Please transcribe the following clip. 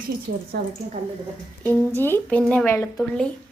ഇഞ്ചി, പിന്നെ വെളുത്തുള്ളി.